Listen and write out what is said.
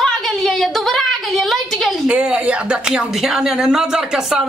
गेलियै, ये दुबरा गेलियै, लैट गेलियै। ए देखी हम ध्यान ने नजर के सामने।